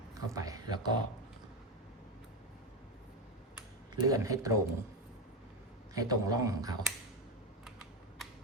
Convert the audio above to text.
เข้าไปแล้วก็ เลื่อนให้ตรงร่องของเขา